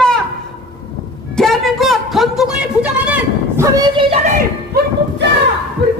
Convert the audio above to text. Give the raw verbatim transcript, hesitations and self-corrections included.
대한민국 건국을 부정하는 사회주의자를 뿌리 뽑자! 뿌리.